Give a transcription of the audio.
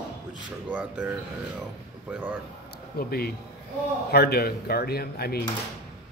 We're just gonna go out there and play hard. It'll be hard to guard him. I mean,